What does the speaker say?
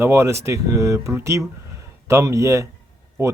Наваристих прутів там є.